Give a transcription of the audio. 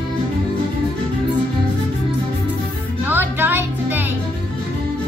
No diet today.